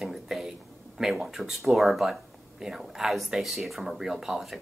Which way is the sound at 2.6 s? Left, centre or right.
Centre.